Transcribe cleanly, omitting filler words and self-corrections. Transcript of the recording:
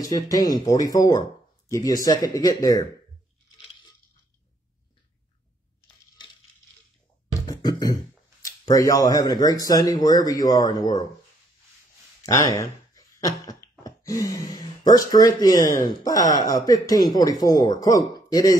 15:44. Give you a second to get there. Pray y'all are having a great Sunday wherever you are in the world. I am. 1 Corinthians 15:44, quote, "It is